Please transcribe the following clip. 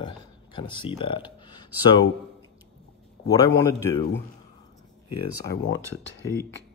Kind of see that. So what I want to do is I want to take